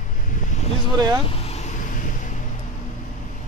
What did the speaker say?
Biz buraya.